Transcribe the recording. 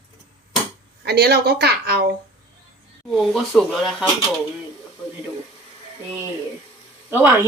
อันนี้เราก็กะเอา วงก็สุกแล้วนะครับผมเปิดให้ดู นี่ ระหว่าง